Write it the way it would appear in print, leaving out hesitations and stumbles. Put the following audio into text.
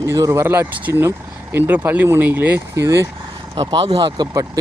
இது ஒரு வரலாற்று சின்னம். இன்று பள்ளிமுனையிலே இது பாதுகாக்கப்பட்டு